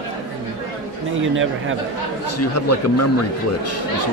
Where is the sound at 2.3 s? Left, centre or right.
Left.